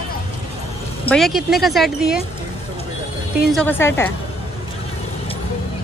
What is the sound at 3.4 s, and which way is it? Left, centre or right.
Speech, centre.